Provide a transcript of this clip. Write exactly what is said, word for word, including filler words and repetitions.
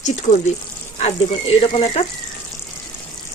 Cheat করবে। আর দেখুন, এইরকম একটা।